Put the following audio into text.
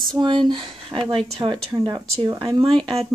This one, I liked how it turned out too. I might add